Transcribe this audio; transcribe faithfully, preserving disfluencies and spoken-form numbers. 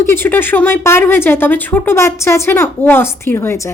কিছুটা সময় পার হয়ে যায়, তবে ছোট বাচ্চা আছে না, ও অস্থির হয়ে যায়।